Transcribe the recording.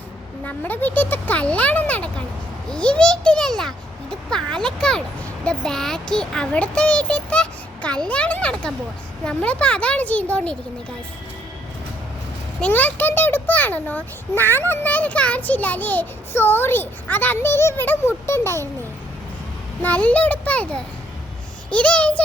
നമ്മുടെ വീട്ടിലത്തെ കല്യാണം നടക്കാണ്. ഈ വീട്ടിലല്ല, ഇത് പാലക്കാട്. ഇത് ബാക്കി അവിടുത്തെ വീട്ടിലത്തെ കല്യാണം നടക്കാൻ പോവാ. നമ്മളിപ്പോൾ അതാണ് ചെയ്തുകൊണ്ടിരിക്കുന്നത് ഗൈസ്. നിങ്ങൾക്ക് എന്റെ ഉടുപ്പ് കാണണോ? ഞാൻ അന്നേരം കാണിച്ചില്ല അല്ലേ, സോറി. അത് അന്നേരം ഇവിടെ മുട്ടുണ്ടായിരുന്നു. നല്ല ഉടുപ്പാ ഇത്. ഇത്.